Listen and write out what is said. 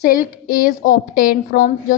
Silk is obtained from, जो।